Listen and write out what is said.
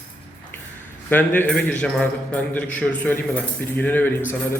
Ben de eve gireceğim abi. Ben direkt şöyle söyleyeyim de bilgilerini vereyim sana da.